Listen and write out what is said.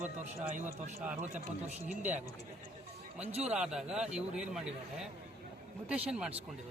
ವರ್ಷ, 50 ವರ್ಷ, 60-70 ವರ್ಷ ಹಿಂದೆ ಆಗೋಗಿದೆ. ಮಂಜೂರಾದಾಗ ಇವ್ರು ಏನು ಮಾಡಿದ್ದಾರೆ, ಮ್ಯೂಟೇಷನ್ ಮಾಡಿಸ್ಕೊಂಡಿದ್ದಾರೆ.